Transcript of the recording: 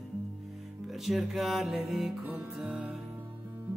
Per cercarle di contare.